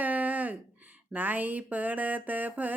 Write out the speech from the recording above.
नाही पडत.